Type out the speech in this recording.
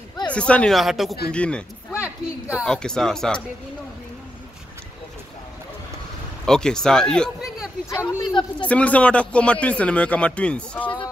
Sasa nina hata huku kwingine. Wewe piga. Okay, sawa sawa. Okay, sawa. Hiyo Upige picha mingi. Si mlisema nataka kuwa matwins na nimeweka matwins.